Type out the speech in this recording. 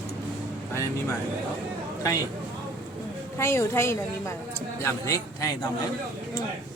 ဘာလဲမိမာတယ်နော်ထိုင်း ထိုင်းယူထိုင်းရင်လည်းမိမှာလား ရမယ်လေထိုင်းရင်တောင်းမယ်။ อืม။